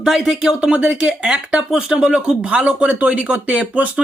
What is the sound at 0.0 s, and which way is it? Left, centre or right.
Speech, centre.